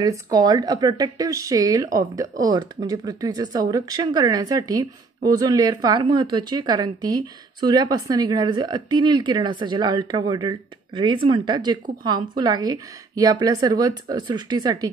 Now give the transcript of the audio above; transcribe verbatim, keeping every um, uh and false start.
Is called a protective shell of the earth. म्हणजे पृथ्वीचं संरक्षण करण्यासाठी ओझोन लेअर फार महत्त्वाची आहे, कारण ती सूर्यापासून निघणारे जे अतिनील किरण असतात, ज्याला अल्ट्राव्हायोलेट रेज म्हणतात, जे खूप हार्मफुल आहे या आपल्या सर्वच सृष्टीसाठी.